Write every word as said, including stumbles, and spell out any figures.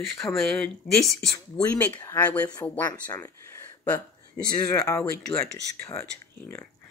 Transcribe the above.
Coming. This is We Make Highway for One Summer, but this is our director's cut, you know.